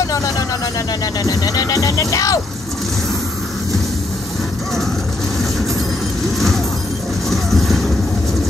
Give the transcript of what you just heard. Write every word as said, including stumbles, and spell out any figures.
No, no, no, no, no, no, no, no, no, no, no, no, no, no, no, no!